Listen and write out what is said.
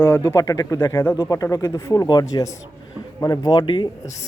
দুপাট্টাটা একটু দেখায় দাও। দুপাট্টাটাও কিন্তু ফুল গর্জিয়াস, মানে বডি।